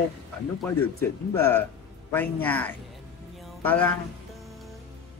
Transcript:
Ở nút có điều chỉnh về quay nhại, ba lăng.